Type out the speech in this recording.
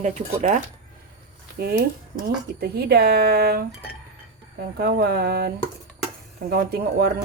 Dah cukup dah. Okey, ni kita hidang. Kawan-kawan. Kawan-kawan tengok warna.